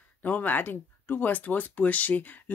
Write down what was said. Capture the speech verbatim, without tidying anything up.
Da haben wir auch gedacht, du weißt was, Bursche,